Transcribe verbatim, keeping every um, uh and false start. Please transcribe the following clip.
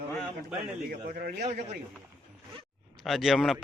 આજે હમણાં.